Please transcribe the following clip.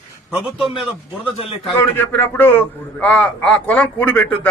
ప్రభుత్వం మీద బురద జల్లే కార్యక్రమం. చెప్పినప్పుడు ఆ కులం కూడిపెట్టుద్దా?